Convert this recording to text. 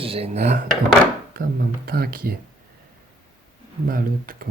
Żyna. O, tam mam takie malutko.